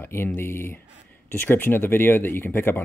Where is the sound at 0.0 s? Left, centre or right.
Left.